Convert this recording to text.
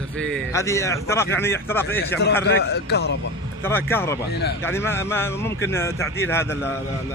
في هذه احتراق، يعني احتراق إيش؟ يعني محرك؟ كهرباء. احتراق كهرباء. نعم. يعني ما ممكن تعديل هذا.